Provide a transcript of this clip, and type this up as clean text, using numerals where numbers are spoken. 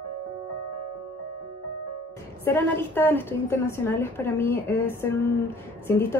Ser analista en estudios internacionales para mí es ser un cientista.